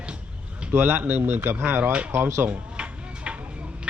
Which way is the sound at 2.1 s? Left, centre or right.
Right.